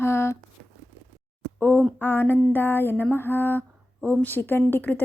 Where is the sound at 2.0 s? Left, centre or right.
Left.